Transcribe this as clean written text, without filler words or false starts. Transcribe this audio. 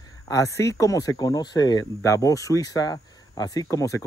Así como se conoce Davos, Suiza, así como se